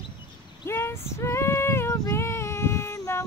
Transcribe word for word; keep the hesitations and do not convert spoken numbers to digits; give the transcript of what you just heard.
Yes, will be.